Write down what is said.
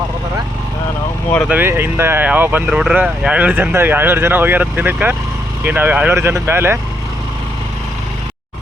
ನಾವು ಮೂವರು ಅದಾವಿ. ಹಿಂದೆ ಯಾವ ಬಂದ್ರು ಹುಡ್ರ 200 ಜನ, 200 ಜನ ಹೋಗ್ಯಾರ ದಿನಕ್ಕೆ. ಈಗ ನಾವು 200 ಜನದ ಮೇಲೆ.